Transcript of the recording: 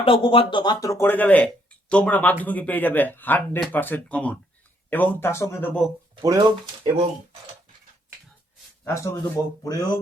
উপপাদ্য মাত্র করে গেলে তোমরা মাধ্যমিকে পেয়ে যাবে 100% কমন। এবং তার সঙ্গে দেবো প্রয়োগ, এবং তার সঙ্গে দেবো প্রয়োগ।